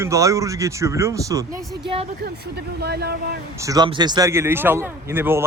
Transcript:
Daha yorucu geçiyor, biliyor musun? Neyse, gel bakalım, şurada bir olaylar var mı? Şuradan bir sesler geliyor inşallah. Aynen. Yine bir olay.